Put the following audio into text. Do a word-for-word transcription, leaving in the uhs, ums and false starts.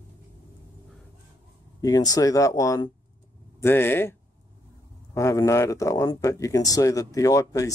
You can see that one there. I haven't noted that one, but you can see that the I P